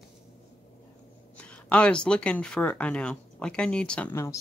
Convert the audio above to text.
I was looking for, I know, like I need something else.